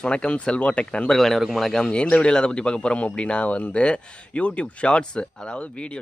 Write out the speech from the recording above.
வணக்கம் செல்வா டெக் நண்பர்கள் அனைவருக்கும் வணக்கம். இந்த வீடியோவில் அதை பற்றி பார்க்க போகிறோம் அப்படின்னா வந்து யூடியூப் ஷார்ட்ஸ், அதாவது வீடியோ.